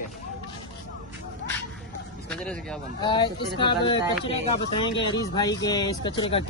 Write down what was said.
इस कचरे से क्या बनता है? इसका अब कचरे का बताएंगे अरीज भाई के इस कचरे का।